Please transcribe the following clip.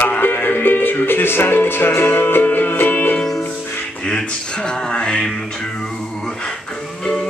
Time to kiss and tell. It's time to go.